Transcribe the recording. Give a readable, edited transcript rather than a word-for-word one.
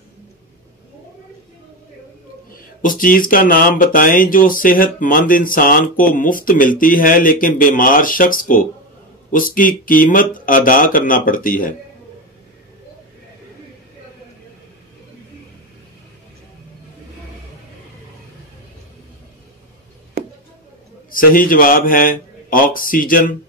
उस चीज का नाम बताएं जो सेहतमंद इंसान को मुफ्त मिलती है लेकिन बीमार शख्स को उसकी कीमत अदा करना पड़ती है। सही जवाब है ऑक्सीजन।